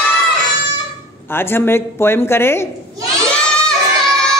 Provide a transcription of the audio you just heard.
आज हम एक पोएम करें।